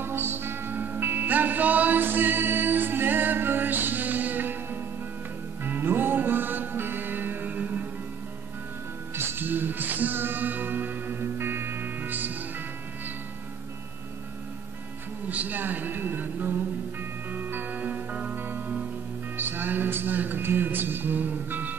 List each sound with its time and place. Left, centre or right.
0.0 s music: right
9.1 s music: right
15.2 s a sound: right
17.3 s music: right
18.3 s music: right